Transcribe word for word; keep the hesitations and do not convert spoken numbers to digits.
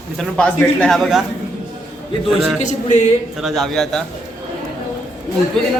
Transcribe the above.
मित्रांनो, पास भेटला हा बघा. हे दोनशे कसे पुढे? चला, जाऊया आता. उलटो.